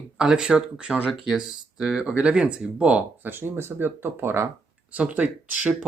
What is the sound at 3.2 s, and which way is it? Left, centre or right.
Speech, right.